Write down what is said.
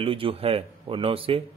जो है वो 9 से।